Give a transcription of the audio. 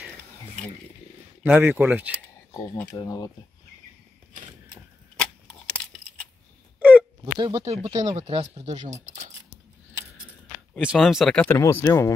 Нави колевче. Ковната е навътре. Бутай, бутай, бутай навътре, аз придържам от тук. Изфанам се ръката, не мога да снимам.